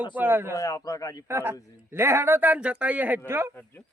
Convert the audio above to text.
પડે છે. આપણા કાજી ફાળું છે. લે હેડો તાન જતા આઈએ હેડજો. હેડજો.